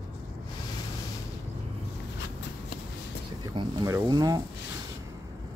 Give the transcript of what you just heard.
Número 1.